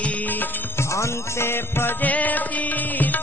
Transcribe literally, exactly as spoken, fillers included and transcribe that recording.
अन्ते फजेती।